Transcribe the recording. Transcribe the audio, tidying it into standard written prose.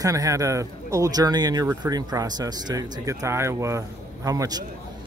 Kind of had a old journey in your recruiting process to get to Iowa. How much